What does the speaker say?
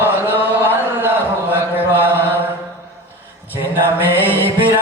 বলো আল্লাহু আকবার। যে নামে।